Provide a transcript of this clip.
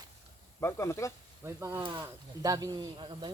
Bakit ka matigas? May mga daming ano ba yun?